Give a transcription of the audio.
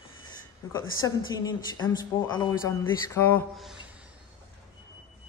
We've got the 17-inch M Sport alloys on this car.